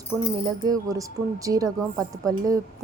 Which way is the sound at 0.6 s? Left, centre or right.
Centre.